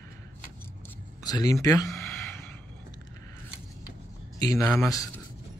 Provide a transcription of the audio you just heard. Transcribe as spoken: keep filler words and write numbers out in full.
Se limpia y nada más.